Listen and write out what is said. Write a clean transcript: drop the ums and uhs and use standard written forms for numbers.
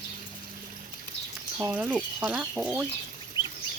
พอแล้วลูก พอละ โอ้ย